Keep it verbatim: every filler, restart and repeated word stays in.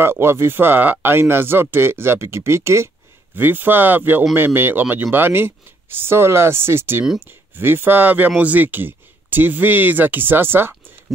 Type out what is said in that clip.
Wa vifaa aina zote za pikipiki, vifaa vya umeme wa majumbani, solar system, vifaa vya muziki, T V za kisasa.